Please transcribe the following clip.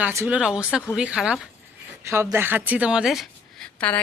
গাছগুলোর অবস্থা খুবই খারাপ, সব দেখাচ্ছি তোমাদের। তার।